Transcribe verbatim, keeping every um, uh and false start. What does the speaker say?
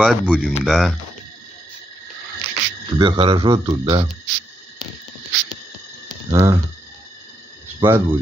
Спать будем, да? Тебе хорошо тут, да? А? Спать будем?